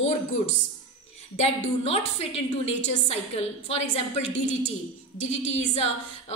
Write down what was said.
More goods that do not fit into nature's cycle. For example, DDT. DDT is a